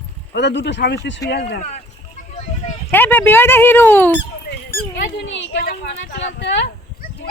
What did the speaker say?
ওদের দুটো স্বামী স্ত্রী শুয়ে আছে দেখ। এ বেবি, ওই দে হিরু। কেমন মনে হচ্ছে বলতো?